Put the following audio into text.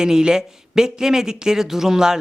Nedeniyle beklemedikleri durumlarla.